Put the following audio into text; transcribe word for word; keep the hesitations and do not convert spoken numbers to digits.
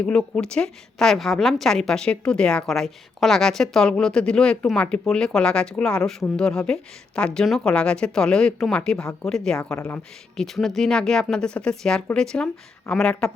এগুলো কুড়ছে, তাই ভাবলাম চারিপাশে একটু দেয়া করাই। কলা গাছের তলগুলোতে দিলেও একটু মাটি পড়লে কলা গাছগুলো আরও সুন্দর হবে, তার জন্য কলা গাছের তলেও একটু মাটি ভাগ করে দেয়া করালাম। কিছু দিন আগে আপনাদের সাথে শেয়ার করেছিলাম আমার একটা।